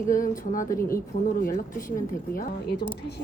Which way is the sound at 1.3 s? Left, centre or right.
Left.